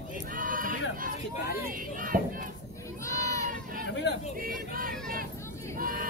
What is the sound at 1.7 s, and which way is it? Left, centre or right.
Battle cry, right.